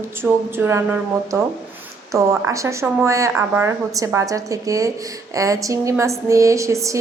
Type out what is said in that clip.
চোখ জোড়ানোর মতো। তো আসার সময় আবার হচ্ছে বাজার থেকে চিংড়ি মাছ নিয়ে এসেছি।